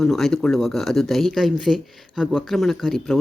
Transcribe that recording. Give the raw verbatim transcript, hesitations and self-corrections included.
ಆಯ್ದುಕೊಳ್ಳುವಾಗ ಅದು ದೈಹಿಕ ಹಿಂಸೆ ಹಾಗೂ ಆಕ್ರಮಣಕಾರಿ.